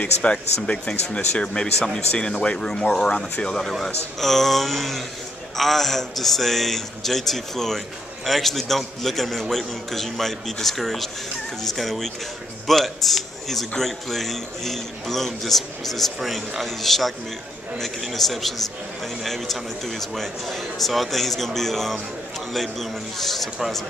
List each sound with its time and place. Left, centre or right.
0.0 s a man's voice: left; by 23.8 s centre